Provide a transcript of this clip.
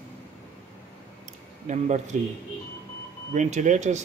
Number 3. Ventilators.